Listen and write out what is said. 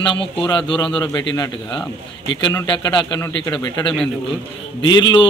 అన్నము కూర దూరం దూరం పెట్టినట్టుగా ఇక్కడ నుండి అక్కడ, అక్కడ నుండి ఇక్కడ పెట్టడం ఎందుకు? బీర్లు.